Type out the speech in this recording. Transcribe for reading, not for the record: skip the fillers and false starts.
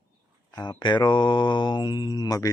Pero mabilis.